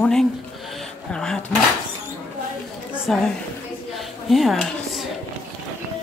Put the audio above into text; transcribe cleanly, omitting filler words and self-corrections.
Morning, and I had maths. So, yeah.